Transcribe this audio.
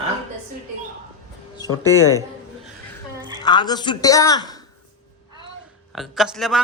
सुटी आहे. अगं सुट्या, अगं कसल्या.